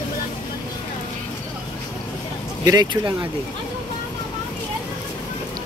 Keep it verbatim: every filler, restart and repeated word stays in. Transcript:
Diretso lang, ade.